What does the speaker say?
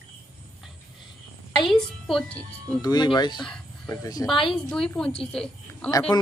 22/25। 2 22 25-এ। 22/2/25-এ। এখন।